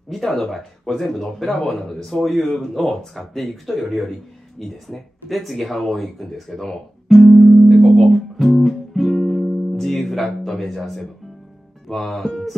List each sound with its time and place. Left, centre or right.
0.1 s speech: centre
3.6 s speech: centre
8.4 s music: centre
9.8 s speech: centre